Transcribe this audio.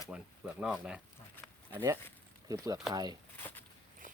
มันเปลือกนอกนะ อันเนี้ยคือเปลือกไข่